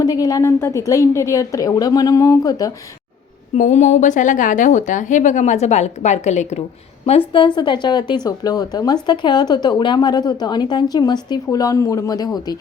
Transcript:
मध्ये गेल्यानंतर तिथलं इंटेरियर तर एवढं मनमोहक होतं. मऊ मऊ बसायला गाद्या होत्या. हे बघा, माझं बारकं लेकरू मस्त असं त्याच्यावरती झोपलं होतं, मस्त खेळत होतं, उड्या मारत होतं आणि त्यांची मस्ती फुल ऑन मूडमध्ये होती.